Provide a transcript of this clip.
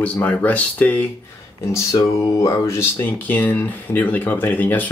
Was my rest day, and so I was just thinking, I didn't really come up with anything yesterday.